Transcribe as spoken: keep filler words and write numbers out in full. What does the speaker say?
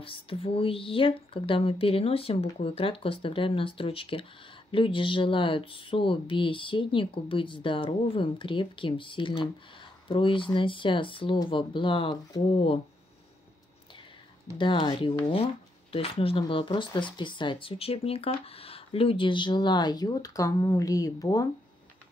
Когда мы переносим букву и краткую оставляем на строчке. Люди желают собеседнику быть здоровым, крепким, сильным. Произнося слово благо дарю, то есть нужно было просто списать с учебника. Люди желают кому-либо.